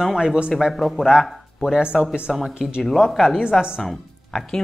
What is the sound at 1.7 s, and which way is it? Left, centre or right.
A woman's voice, centre.